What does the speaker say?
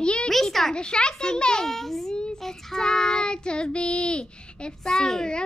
You Restart. Keep on distracting me. It's hard to be. If I were.